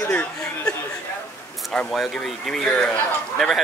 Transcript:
Either. All right, Moyo, give me your never had.